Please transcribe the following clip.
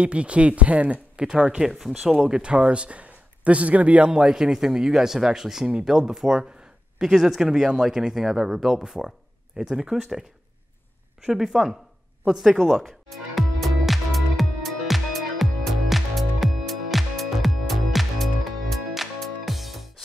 APK-10 guitar kit from Solo Guitars. This is going to be unlike anything that you guys have actually seen me build before, because it's going to be unlike anything I've ever built before. It's an acoustic. Should be fun. Let's take a look.